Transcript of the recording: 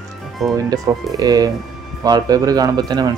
അപ്പോൾ ഇതിന്റെ വാൾപേപ്പർ കാണുമ്പോൾ തന്നെ.